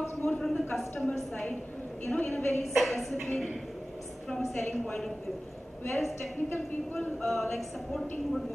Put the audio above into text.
More from the customer side, in a very specific, from a selling point of view. Whereas technical people, like support team, would